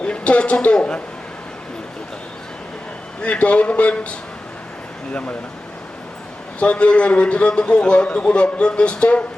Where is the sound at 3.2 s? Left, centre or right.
Left.